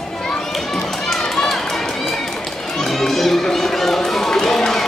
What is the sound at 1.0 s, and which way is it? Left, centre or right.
Children playing, centre.